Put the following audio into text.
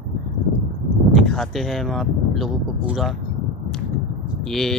दिखाते हैं हम आप लोगों को पूरा। ये।